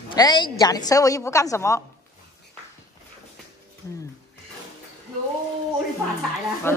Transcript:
哎呀，你扯我衣服干什么？嗯。哟，你发财了。